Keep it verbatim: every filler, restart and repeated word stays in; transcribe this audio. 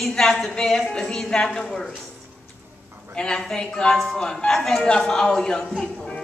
He's not the best, but he's not the worst. And I thank God for him. I thank God for all young people.